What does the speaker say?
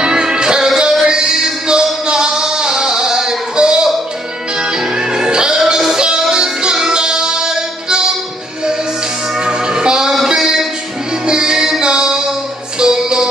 Where there is no night, oh, where the sun is the light, the place I've been dreaming of so long.